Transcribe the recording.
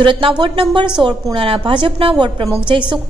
સુરતના ward number 16 પુણાના ભાજપના ward પ્રમુખ જયસુખ.